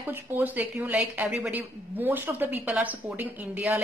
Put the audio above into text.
कुछ पोस्ट देख रही हूँ, like everybody, most of the people are supporting India.